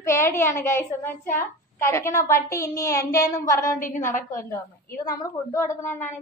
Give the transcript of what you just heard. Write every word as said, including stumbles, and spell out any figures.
പേടിയാണ് ഗൈസ്. എന്ന് വെച്ചാ കടിക്കണ പട്ടി ഇനി എന്റെ എന്നും പറഞ്ഞോണ്ട് ഇനി നടക്കുമല്ലോ എന്ന്. ഇത് നമ്മൾ ഫുഡ് കൊടുക്കണോണ്ടാണ്.